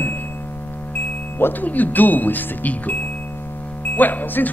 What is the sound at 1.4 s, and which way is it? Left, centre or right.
Speech, left.